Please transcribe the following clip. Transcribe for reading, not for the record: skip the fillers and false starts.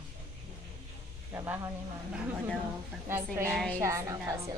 Trabaho ni ma'am. Trabaho daw. Nag-train siya ng